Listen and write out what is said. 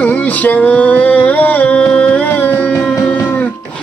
者。